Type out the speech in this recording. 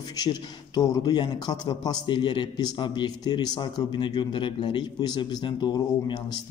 Fikir doğrudur. Yəni cut və paste eləyərək biz obyekti recycle binə göndərə bilərik. Bu isə bizdən doğru olmayanı istəyir.